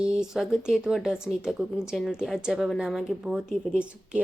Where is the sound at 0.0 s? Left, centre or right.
Centre.